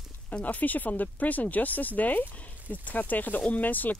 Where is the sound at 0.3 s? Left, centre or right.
Left.